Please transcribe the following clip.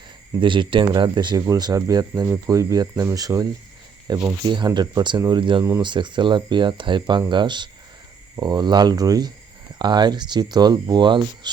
দেশি ট্যাংরা, দেশি গুলশা, ভিয়েতনামি কই, ভিয়েতনামি শৈল এবং কি 100% original monosex tilapia, থাই পাঙ্গাস ও লাল রুই, আয়ের, চিতল, বোয়াল।